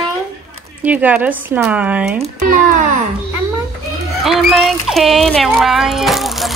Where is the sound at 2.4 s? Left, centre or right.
Right.